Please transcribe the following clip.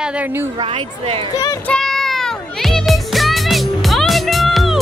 There are new rides there. Toontown! Amy's driving! Oh no!